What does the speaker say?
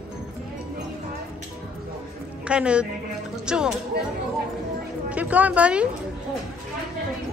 Qhia nws tsuj. Keep going, buddy.